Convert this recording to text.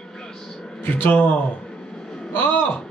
Putain. Ah!